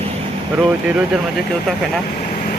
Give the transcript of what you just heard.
রোদের মধ্যে কেউ থাকে না।